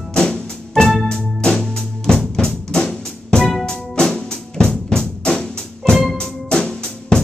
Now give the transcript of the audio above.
(no speech)